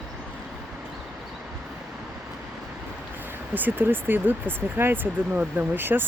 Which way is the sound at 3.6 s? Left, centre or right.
Right.